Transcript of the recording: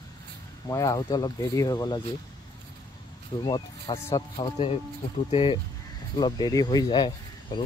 মই আহোঁতে অলপ দেৰি হৈ গ'ল আজি। ৰুমত ভাত চাত খাওঁতে উঠোঁতে অলপ দেৰি হৈ যায় আৰু।